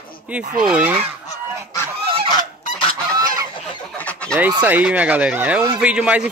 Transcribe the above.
Que foi, hein? E é isso aí, minha galerinha. É um vídeo mais